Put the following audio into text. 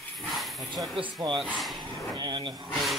I checked the spots, and there